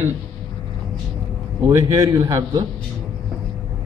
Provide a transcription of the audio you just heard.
Over here you'll have the